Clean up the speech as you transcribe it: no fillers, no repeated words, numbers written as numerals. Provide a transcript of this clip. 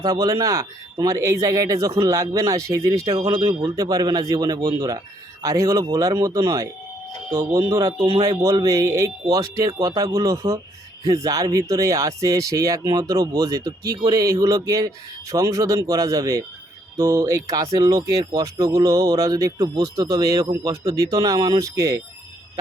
কথা বলে না, তোমার এই জায়গাটা যখন লাগবে না, সেই জিনিসটা কখনো তুমি ভুলতে পারবে না জীবনে বন্ধুরা। আর এগুলো ভোলার মতো নয়। তো বন্ধুরা, তোমরাই বলবে এই কষ্টের কথাগুলো যার ভিতরে আছে সেই একমাত্র বোঝে। তো কি করে এগুলোকে সংশোধন করা যাবে? তো এই কাছের লোকের কষ্টগুলো ওরা যদি একটু বুঝতো, তবে এরকম কষ্ট দিত না মানুষকে।